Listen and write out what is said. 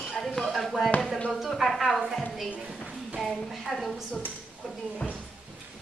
Adigoo abwaanada mawduucan caawa ka hadlaynay, maxaad noogu soo kordhin lahayd?